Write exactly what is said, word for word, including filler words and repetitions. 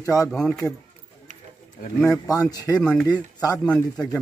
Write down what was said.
चार भवन के में पाँच छः मंडी, सात मंडी तक।